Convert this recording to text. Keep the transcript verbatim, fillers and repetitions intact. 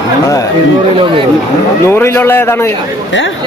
നൂറ് കിലോ. നൂറ് കിലോ ഉള്ള ഏതാണ്?